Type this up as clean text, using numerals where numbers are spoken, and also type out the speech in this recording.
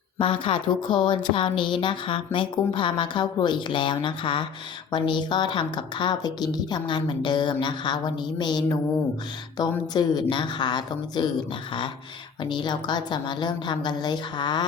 มาค่ะทุกคนเช้านี้นะคะแม่กุ้งพามาเข้าครัวอีกแล้วนะคะ วันนี้ก็ทำกับข้าวไปกินที่ทำงานเหมือนเดิมนะคะ วันนี้เมนูต้มจืดนะคะ ต้มจืดนะคะ วันนี้เราก็จะมาเริ่มทำกันเลยค่ะ